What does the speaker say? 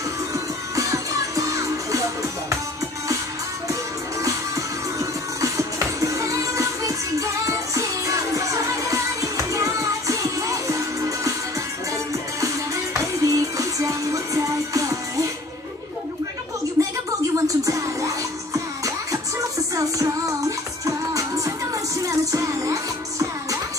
내가 보기엔 좀 달라. 거침없어 so strong. 잠깐만 쉬면 잘라.